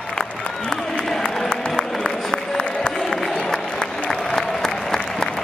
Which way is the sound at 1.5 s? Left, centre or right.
Centre.